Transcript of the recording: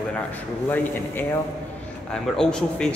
The natural light and air. And we're also facing